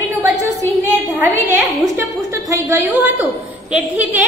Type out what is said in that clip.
બચ્ચું સિંહને ધાવીને હુષ્ટપુષ્ટ થઈ ગયું હતું, તેથી તે